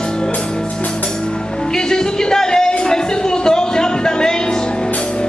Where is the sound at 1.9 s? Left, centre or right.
Centre.